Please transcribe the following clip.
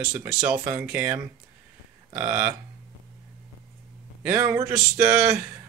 This is my cell phone cam. You know, we're just